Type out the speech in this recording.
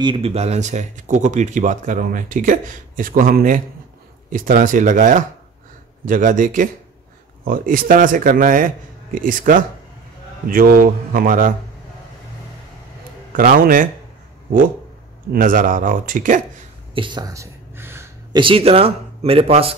पीट भी बैलेंस है, कोकोपीट की बात कर रहा हूँ मैं, ठीक है। इसको हमने इस तरह से लगाया जगह दे के, और इस तरह से करना है कि इसका जो हमारा क्राउन है वो नज़र आ रहा हो, ठीक है, इस तरह से। इसी तरह मेरे पास